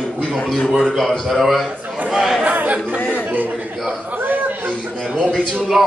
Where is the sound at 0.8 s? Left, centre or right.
Centre.